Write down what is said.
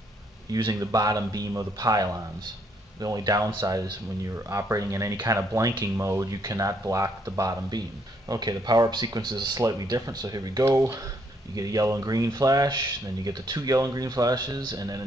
using the bottom beam of the pylons. The only downside is when you're operating in any kind of blanking mode, you cannot block the bottom beam. Okay, the power-up sequence is slightly different, so here we go. You get a yellow and green flash, then you get the two yellow and green flashes, and then